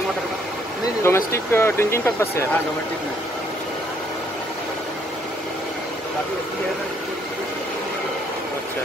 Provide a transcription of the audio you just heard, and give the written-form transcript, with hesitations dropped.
Water का। नहीं, domestic drinking purpose से है। हाँ, डोमेस्टिक में। काफ़ी अच्छी है। अच्छा।